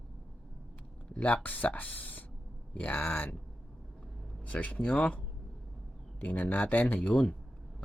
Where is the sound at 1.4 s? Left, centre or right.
Left.